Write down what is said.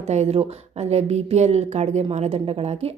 ಇದ್ರು. ಅಂದರೆ BPL ಕಾರ್ಡ್ಗೆ ಮಾನದಂಡಗಳಾಗಿ.